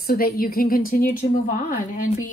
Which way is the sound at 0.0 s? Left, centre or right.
Left.